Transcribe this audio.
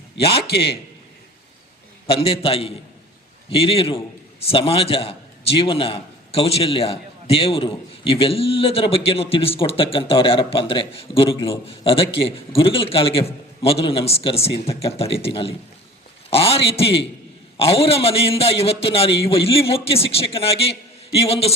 ಯಾಕೆ? ತಂದೆ ತಾಯಿ, ಹಿರಿಯರು, ಸಮಾಜ, ಜೀವನ, ಕೌಶಲ್ಯ, ದೇವರು, ಇವೆಲ್ಲದರ ಬಗ್ಗೆನೂ ತಿಳಿಸ್ಕೊಡ್ತಕ್ಕಂಥವ್ರು ಯಾರಪ್ಪ ಅಂದರೆ ಗುರುಗಳು. ಅದಕ್ಕೆ ಗುರುಗಳ ಕಾಲಿಗೆ ಮೊದಲು ನಮಸ್ಕರಿಸಿ ಅಂತಕ್ಕಂಥ ರೀತಿನಲ್ಲಿ. ಆ ರೀತಿ ಅವರ ಮನೆಯಿಂದ ಇವತ್ತು ನಾನು ಇಲ್ಲಿ ಮುಖ್ಯ ಶಿಕ್ಷಕನಾಗಿ ಈ ಒಂದು.